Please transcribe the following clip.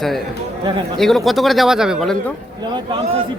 এগুলো কত করে দেওয়া যাবে বলেন তো? দাম চাইছি।